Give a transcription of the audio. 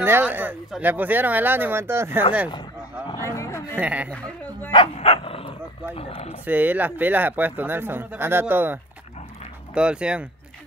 Le pusieron el ánimo entonces a Nelson. Sí, las pilas ha puesto Nelson. Anda todo. Todo el 100.